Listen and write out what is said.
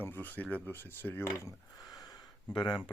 Там зусилля досить серйозне. Беремо.